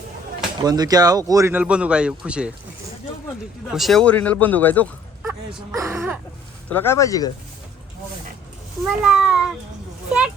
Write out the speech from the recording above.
बंदूक हो, ओरिजिनल बंदूक आहे. खुश आहे, खुश आहे. ओरिजिनल बंदूक आहे तो. तुला काय पाहिजे का? मला.